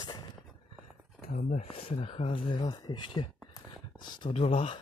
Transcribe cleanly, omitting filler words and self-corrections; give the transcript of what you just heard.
Tamhle se nacházela ještě stodola.